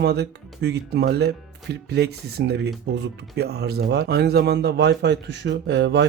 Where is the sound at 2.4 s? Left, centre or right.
Right.